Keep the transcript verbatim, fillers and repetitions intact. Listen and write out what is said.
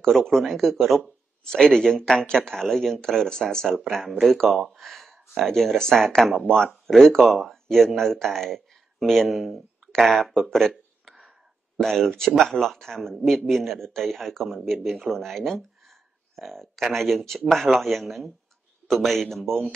គោរពខ្លួនឯងគឺគោរពស្អីដែលយើងតាំងចិត្តថាឥឡូវយើងត្រូវរក្សាសីលប្រាំ ឬក៏យើងរក្សាកម្មបត្តិ ឬក៏យើងនៅតែមានការប្រព្រឹត្តដែលច្បាស់លាស់ថាមិនបៀតបៀនអ្នកដទៃ ហើយក៏មិនបៀតបៀនខ្លួនឯងហ្នឹង។ កាលណាយើងច្បាស់លាស់យ៉ាងហ្នឹង ទោះបីដំបូង។